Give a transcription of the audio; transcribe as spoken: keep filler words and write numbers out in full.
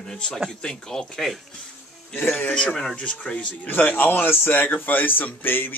It's like you think, okay. Yeah, yeah, fishermen are just crazy. You know? You're like, I want to sacrifice some baby.